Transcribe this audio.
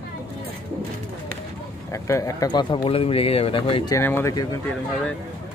একটা একটা কথা বললে তুমি রেগে যাবে। দেখো এই ট্রেনের মধ্যে কেউ কিন্তু এরকমভাবে।